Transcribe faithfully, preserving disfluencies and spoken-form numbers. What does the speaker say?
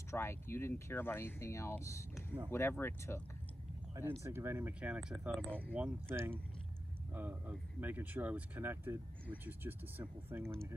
Strike. You didn't care about anything else. No. Whatever it took. I didn't think of any mechanics. I thought about one thing, uh, of making sure I was connected, which is just a simple thing when you're